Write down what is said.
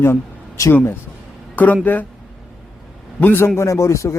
즈음에서. 그런데 문성근의 머릿속에